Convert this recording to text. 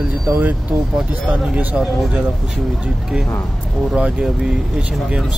जीता हुआ एक तो पाकिस्तानी के साथ बहुत ज़्यादा खुशी हुई जीत के। और आगे अभी एशियन गेम्स।